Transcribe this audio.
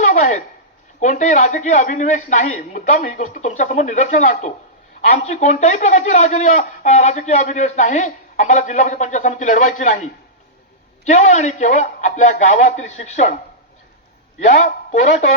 लोक आहेत. कोणतेही राजकीय अभिनिवेश नाही. मुद्दाम ही गोष्ट तुमच्या समोर निदर्शन आणतो. आमची कोणत्याही प्रकारची राजकीय अभिनिवेश नाही. आम्हाला जिल्हा परिषद पंचायत समिती लढवायची नाही. केवळ आणि केवळ आपल्या गावातील शिक्षण या पोराटोरा.